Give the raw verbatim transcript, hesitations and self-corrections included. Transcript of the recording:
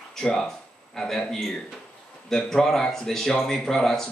twelve at that year. The products, the Xiaomi products.